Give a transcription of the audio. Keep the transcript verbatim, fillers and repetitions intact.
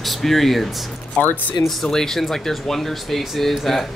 Experience. Arts installations, like there's wonder spaces at